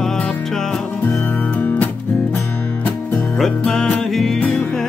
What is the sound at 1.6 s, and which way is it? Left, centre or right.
Music, left.